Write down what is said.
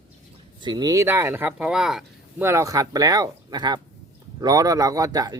สิ่งนี้ได้นะครับ เพราะว่าเมื่อเราขัดไปแล้วนะครับ ล้อรถเราก็จะ